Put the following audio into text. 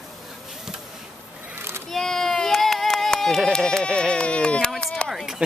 Yay! Yay! Now it's dark.